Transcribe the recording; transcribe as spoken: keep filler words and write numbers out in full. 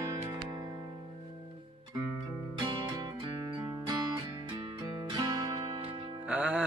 I